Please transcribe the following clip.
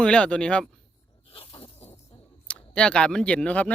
มือแล้วตัวนี้ครับ แต่อากาศมันเย็นเนอะครับ